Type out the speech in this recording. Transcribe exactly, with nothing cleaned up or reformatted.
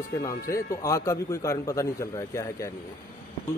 उसके नाम से। तो आग का भी कोई कारण पता नहीं चल रहा है क्या है क्या नहीं है।